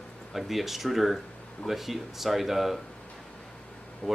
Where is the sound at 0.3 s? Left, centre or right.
Centre.